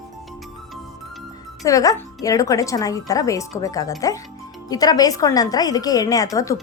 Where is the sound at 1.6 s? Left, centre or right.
Centre.